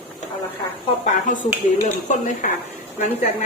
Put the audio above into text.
เอาละค่ะพอปลาเข้าสุกดีเริ่มข้นเลยค่ะ หลังจากนั้น